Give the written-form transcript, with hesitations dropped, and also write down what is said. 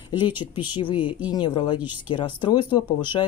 Лечит пищевые и неврологические расстройства, повышает